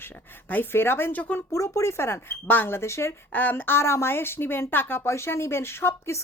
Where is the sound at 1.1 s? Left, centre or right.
Left.